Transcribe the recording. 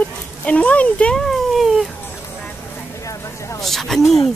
In one day! Japanese.